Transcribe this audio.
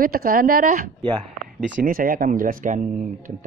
Tekanan darah. Ya, di sini saya akan menjelaskan tentang